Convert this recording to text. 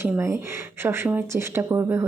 সীমায় সবসময় চেষ্টা করবে।